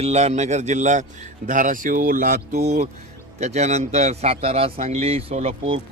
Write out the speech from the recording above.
जिल्हा, नगर जिल्हा, धाराशिव, लातूर, त्याच्यानंतर सातारा, सांगली, सोलापूर.